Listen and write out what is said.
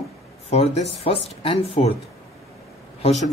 For this first and fourth, how should